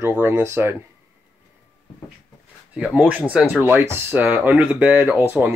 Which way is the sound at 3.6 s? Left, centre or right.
Right.